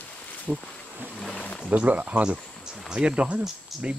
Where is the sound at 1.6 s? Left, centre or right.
Right.